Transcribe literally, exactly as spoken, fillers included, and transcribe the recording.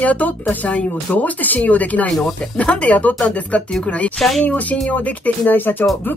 雇った社員をどうして信用できないのって、なんで雇ったんですかっていうくらい、社員を信用できていない社長、部